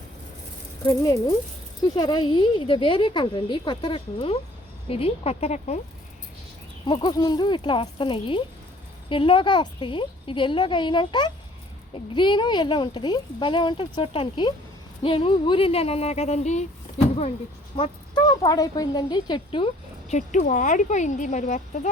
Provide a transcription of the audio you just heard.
కొన్నాను. చూసారా, ఇది వేరే కలర్ అండి, కొత్త రకం. ఇది కొత్త రకం. మొగ్గకు ముందు ఇట్లా వస్తున్నాయి, ఎల్లోగా వస్తాయి. ఇది ఎల్లోగా అయినాక గ్రీను ఎల్లో ఉంటుంది, భలే ఉంటుంది చూడటానికి. నేను ఊరు వెళ్ళానన్నా కదండి, ఇదిగోండి మొత్తం పాడైపోయిందండి చెట్టు. చెట్టు వాడిపోయింది. మరి వస్తుందో.